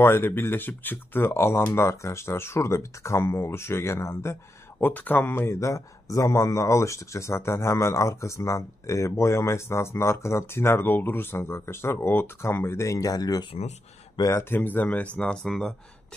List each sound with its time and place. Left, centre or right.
0.0 s speech: left
4.7 s speech: left
5.3 s speech: left
12.9 s speech: left
14.5 s speech: left; by 15.7 s centre